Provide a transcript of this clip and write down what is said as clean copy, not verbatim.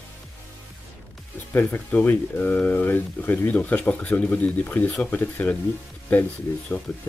Spell Factory réduit, donc ça je pense que c'est au niveau des prix des sorts, peut-être que c'est réduit. Spell c'est les sorts peut-être.